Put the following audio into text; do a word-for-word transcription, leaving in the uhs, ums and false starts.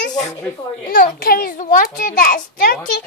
No, carries water that is dirty.